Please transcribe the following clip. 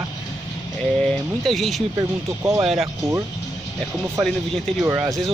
Muita gente me perguntou qual era a cor. É como eu falei no vídeo anterior, às vezes.